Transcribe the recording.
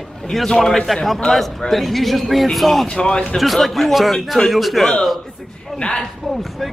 If he doesn't want to make that compromise, then he's just being soft. Just like you are. So you're scared? It's exposed. Not exposed.